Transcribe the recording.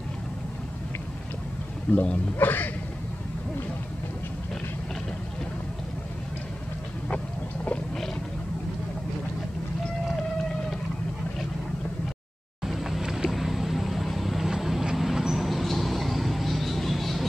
Đòn.